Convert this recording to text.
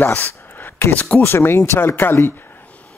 Que excúseme, hincha del Cali.